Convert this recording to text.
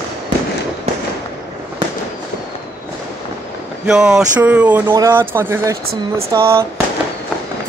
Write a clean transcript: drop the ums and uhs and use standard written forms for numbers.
Ja, schön, oder? 2016 ist da.